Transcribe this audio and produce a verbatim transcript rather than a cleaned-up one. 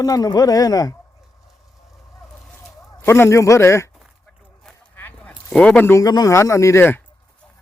นั่นอำเภอใดน่ะ คนนั้นอยู่อำเภอใด โอ้บันดุงกับน้องหานอันนี้เด้